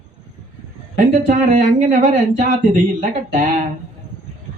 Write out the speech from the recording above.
എന്റെ ചാരെ അങ്ങനെ വരാൻ സാധ്യതയില്ല കേട്ടാ.